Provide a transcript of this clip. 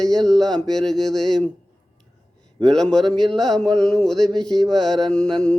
எல்லாம் பெருகுது. விளம்பரம் இல்லாமல் உதவி செய்வார் அண்ணன்.